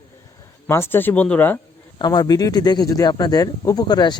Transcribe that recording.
মাছ চাষি বন্ধুরা, আমার ভিডিওটি দেখে যদি আপনাদের উপকারে আসে।